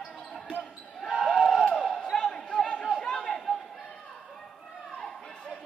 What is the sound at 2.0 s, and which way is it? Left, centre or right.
Basketball bounce, centre.